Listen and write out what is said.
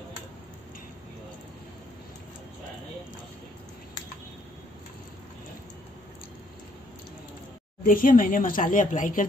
देखिए मैंने मसाले अप्लाई कर।